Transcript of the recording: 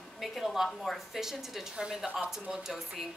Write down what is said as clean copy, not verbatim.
Make it a lot more efficient to determine the optimal dosing.